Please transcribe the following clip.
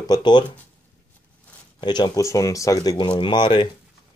Încăpător. Aici am pus un sac de gunoi mare.